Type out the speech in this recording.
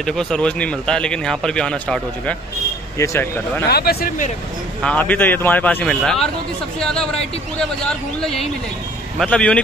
देखो सरोजनी मिलता है, लेकिन यहाँ पर भी आना स्टार्ट हो चुका है। ये चेक कर लो, है ना। यहाँ पे सिर्फ मेरे पास। हाँ, अभी तो ये तुम्हारे पास ही मिल रहा है। कार्गो की सबसे ज्यादा वैरायटी पूरे बाजार घूम लो, यहीं मिलेगी। मतलब यूनिक।